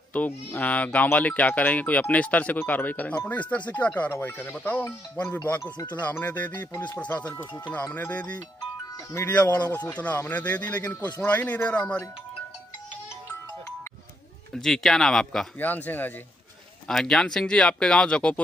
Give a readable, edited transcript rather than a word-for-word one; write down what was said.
तो गांव वाले क्या करेंगे? कोई अपने स्तर से कोई कार्रवाई करेंगे? अपने स्तर से क्या कार्रवाई करें बताओ। हम वन विभाग को सूचना हमने दे दी, पुलिस प्रशासन को सूचना हमने दे दी, मीडिया वालों को सूचना हमने दे दी, लेकिन कोई सुना ही नहीं दे रहा हमारी। जी, क्या नाम आपका? ज्ञान सिंह है जी। ज्ञान सिंह जी, आपके गांव जकोपुर।